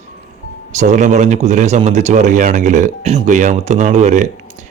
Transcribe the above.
സഹോദരൻ പറഞ്ഞ് കുതിരയെ സംബന്ധിച്ച് പറയുകയാണെങ്കിൽ ഖിയാമത്ത് നാൾ വരെ